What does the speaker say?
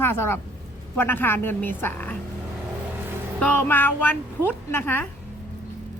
ค่ะสำหรับ วันอังคารเดือนเมษา ต่อมาวันพุธนะคะ